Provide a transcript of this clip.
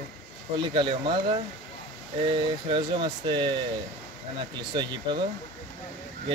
Πολύ καλή ομάδα. Χρειαζόμαστε ένα κλειστό γήπεδο.